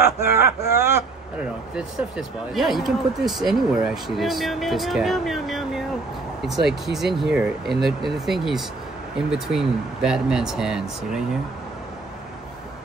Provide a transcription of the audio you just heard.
I don't know. That stuff just bothers. Yeah, you can put this anywhere, actually, this cat. It's like he's in here. In the thing, he's in between Batman's hands. You right here?